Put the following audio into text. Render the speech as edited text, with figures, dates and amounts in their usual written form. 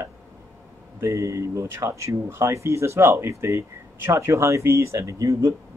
They will charge you high fees as well. If they charge you high fees and they give you good